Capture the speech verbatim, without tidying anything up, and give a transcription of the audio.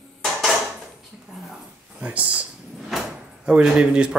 Check that out. Nice. Oh, we didn't even use part.